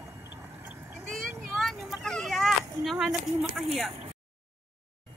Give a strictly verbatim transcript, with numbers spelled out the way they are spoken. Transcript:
Hindi yun yun. Yung makahiya. Hinahanap yung makahiya.